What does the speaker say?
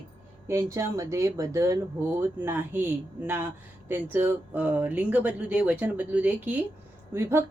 यांच्यामध्ये बदल होत नाही ना. त्यांचं लिंग बदलू दे, वचन बदलू दे की विभक्त.